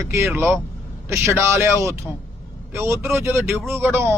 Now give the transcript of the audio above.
گھیر لو تے چھڈا لیاؤ اوتھوں۔ تے اودھروں جدوں ڈبروگڑھوں۔